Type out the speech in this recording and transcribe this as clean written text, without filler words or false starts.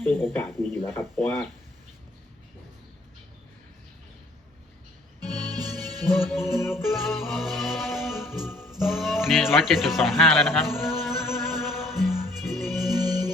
ซึ่งโอกาสมีอยู่แล้วครับ เพราะว่า อันนี้107.25แล้วนะครับ